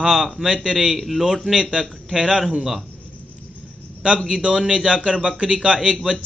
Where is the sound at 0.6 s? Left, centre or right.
Right.